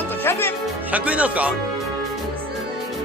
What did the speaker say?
100円。 100円なんすか？